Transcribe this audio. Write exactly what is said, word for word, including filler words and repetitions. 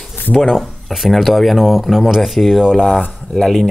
Bueno, al final todavía no, no hemos decidido la, la línea.